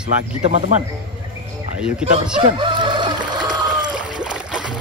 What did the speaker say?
Lagi teman-teman. Ayo kita bersihkan.